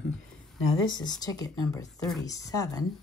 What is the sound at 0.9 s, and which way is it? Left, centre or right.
Speech, centre.